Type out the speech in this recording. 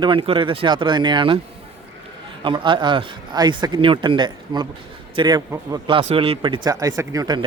2 മണിക്കൂർ ഏകദേശം യാത്ര തന്നെയാണ്. നമ്മൾ ഐസക് ന്യൂട്ടന്റെ, നമ്മൾ ചെറിയ ക്ലാസ്സുകളിൽ പഠിച്ച ഐസക് ന്യൂട്ടന്റെ.